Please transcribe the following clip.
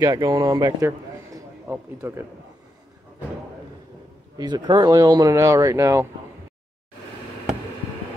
Got going on back there? Oh, he took it. He's currently ohming it out right now.